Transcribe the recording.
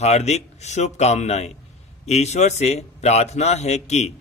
हार्दिक शुभकामनाएं। ईश्वर से प्रार्थना है कि।